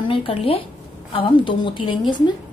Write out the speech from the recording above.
हमने कर लिया है। अब हम 2 मोती लेंगे इसमें।